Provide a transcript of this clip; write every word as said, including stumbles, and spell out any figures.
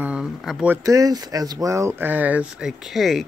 Um, I bought this as well as a cake.